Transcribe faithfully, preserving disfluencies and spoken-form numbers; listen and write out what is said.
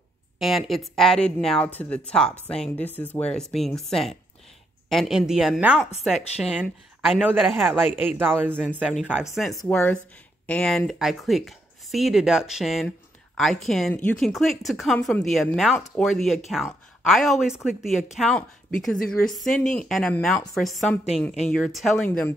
And it's added now to the top saying this is where it's being sent. And in the amount section, I know that I had like eight dollars and seventy-five cents worth, and I click fee deduction. I can, you can click to come from the amount or the account. I always click the account because if you're sending an amount for something and you're telling them